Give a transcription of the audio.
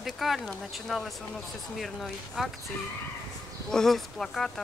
Радикально починалось воно все з мирної акції. Хлопці з плакатами.